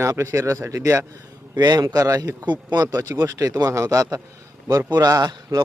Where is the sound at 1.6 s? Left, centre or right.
Right.